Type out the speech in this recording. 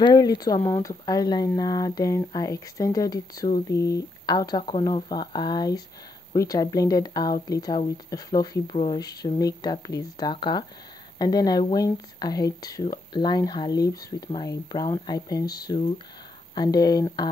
Very little amount of eyeliner, then I extended it to the outer corner of her eyes, which I blended out later with a fluffy brush to make that place darker. And then I went ahead to line her lips with my brown eye pencil, and then